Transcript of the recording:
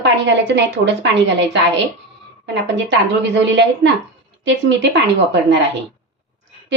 पाणी घालायचं नाही, थोडंच पाणी घालायचं आहे. पण आपण जे तांदूळ भिजवलेले आहेत ना, तेच मी ते पाणी वापरणार आहे. ते.